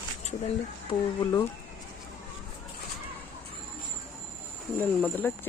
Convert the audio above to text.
చూడండి పువ్వులు. నేను మొదలు.